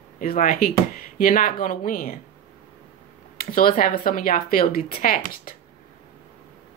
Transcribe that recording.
It's like you're not going to win. So it's having some of y'all feel detached.